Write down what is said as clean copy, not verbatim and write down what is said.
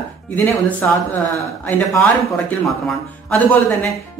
ഇതിനെ ഒന്ന് അതിന്റെ ഭാരം കുറയ്ക്കൽ മാത്രമാണ്. അതുപോലെ തന്നെ.